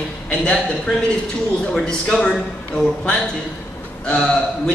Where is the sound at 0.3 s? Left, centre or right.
Centre.